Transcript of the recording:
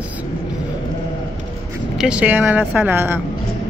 Que llegan a la Salada.